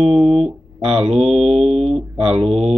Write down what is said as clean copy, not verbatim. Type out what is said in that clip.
Alô, alô.